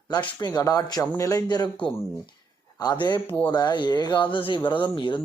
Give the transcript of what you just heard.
லக்ஷ்மி கடாட்சம் நிலைந்திருக்கும். அதே போல ஏகாதசி விரதம்.